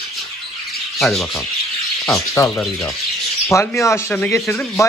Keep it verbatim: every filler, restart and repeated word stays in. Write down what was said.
Hadi bakalım. Al dalları da al. Palmiye ağaçlarını getirdim.